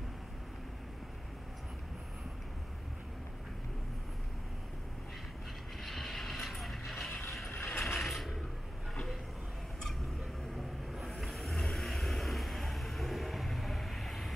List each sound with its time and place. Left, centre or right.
5.9 s vehicle: centre
7.5 s vehicle: left
7.8 s mechanisms: centre
8.9 s a sound: centre
11.1 s vehicle: centre